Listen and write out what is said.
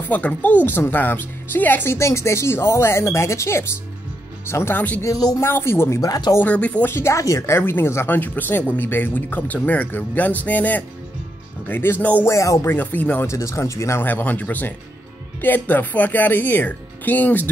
Fucking fool sometimes. She actually thinks that she's all that in a bag of chips. Sometimes she get a little mouthy with me, but I told her before she got here, everything is 100% with me, baby, when you come to America. You understand that? Okay, there's no way I'll bring a female into this country and I don't have 100%. Get the fuck out of here. Kings do.